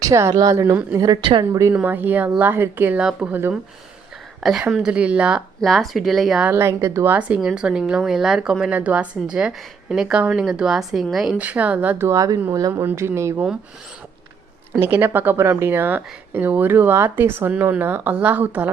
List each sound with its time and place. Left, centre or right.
0.0 s a woman's voice: right
1.0 s a woman's voice: right
1.8 s speech: right
3.0 s a woman's voice: centre
4.7 s a woman's voice: centre
5.5 s speech: centre
6.5 s a woman's voice: right
7.1 s a woman's voice: centre
8.7 s a woman's voice: centre
11.3 s speech: centre
12.0 s a woman's voice: right
12.8 s a woman's voice: right
14.8 s speech: right